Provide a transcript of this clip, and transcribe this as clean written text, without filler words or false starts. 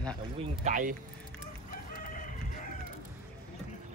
แต่วิ่งไกล